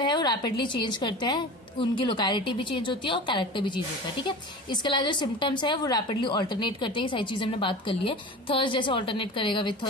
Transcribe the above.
है वो rapidly change करते हैं, उनकी लोकेलिटी भी चेंज होती है और कैरेक्टर भी चेंज होता है, ठीक है। इसके अलावा जो सिम्टम्स है वो रैपिडली ऑल्टरनेट करते हैं, ये सारी चीजें हमने बात कर ली है। थर्स्ट जैसे ऑल्टरनेट करेगा विद।